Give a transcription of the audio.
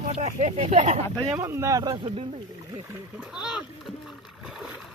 അതാ ഞാൻ വന്ന ഡ്രസ് ഇട്ടുണ്ട്.